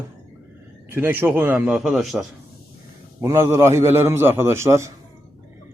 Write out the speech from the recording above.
Tünek çok önemli arkadaşlar. Bunlar da rahibelerimiz arkadaşlar.